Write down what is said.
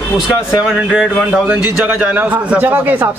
उसका 700, 1000, जिस जगह जाना है उसके हिसाब। जगह के हिसाब।